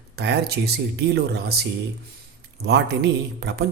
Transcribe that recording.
తయారు చేసి డీలో రాసి వాటిని ప్రపంచ.